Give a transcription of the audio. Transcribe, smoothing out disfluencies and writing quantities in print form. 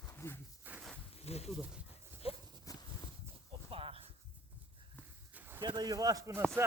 Не туди. Оп. Опа. Кидаю важко на себе.